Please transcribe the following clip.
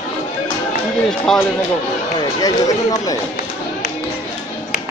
কি জিনিস খাওয়ালেন? গ্যাস দেখুন আপনি।